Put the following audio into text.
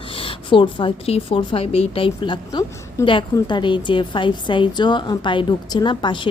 4 5 3 4 5 এই টাইপ লাগতো। কিন্তু এখন তার এই যে 5 সাইজও পায়ে ঢুকছে না, পাশে।